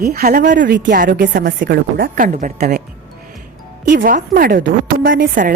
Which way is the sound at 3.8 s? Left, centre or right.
Right.